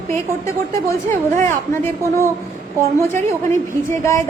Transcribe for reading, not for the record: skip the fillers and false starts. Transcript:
Pay করতে করতে বলছে বোধহয় আপনাদের কোনো কর্মচারী ওখানে ভিজে গায়ে।